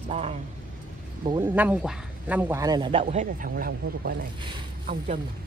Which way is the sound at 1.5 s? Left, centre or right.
Centre.